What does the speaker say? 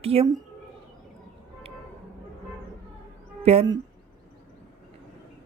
ATM PAN.